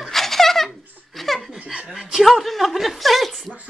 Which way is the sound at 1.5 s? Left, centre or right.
Centre.